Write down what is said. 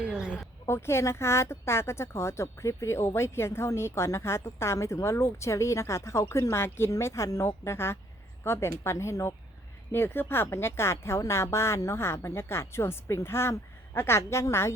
อะไร โอเคนะคะ ตุ๊กตาก็จะขอจบคลิปวิดีโอไว้เพียงเท่านี้ก่อนนะคะ ตุ๊กตาหมายถึงว่าลูกเชอรี่นะคะ ถ้าเขาขึ้นมากินไม่ทันนกนะคะ ก็แบ่งปันให้นก นี่คือภาพบรรยากาศแถวนาบ้านเนาะค่ะ บรรยากาศช่วง springtime อากาศยังหนาว